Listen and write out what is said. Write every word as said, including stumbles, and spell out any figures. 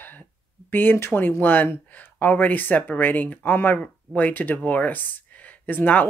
Being twenty-one, already separating, on my way to divorce, is not